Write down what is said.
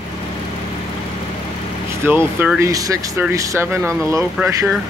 Still 36, 37 on the low pressure.